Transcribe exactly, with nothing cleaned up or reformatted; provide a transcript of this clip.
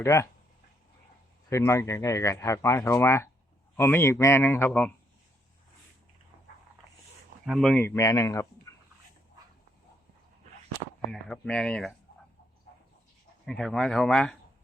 เด้อ ขึ้นมาจากได้ก็ทักมาโทรมาโอ้มีอีกแม่หนึ่งครับผม มาเบิ่งอีกแม่หนึ่งครับ นั่นนะครับ แม่นี่แหละ ทักมาโทรมา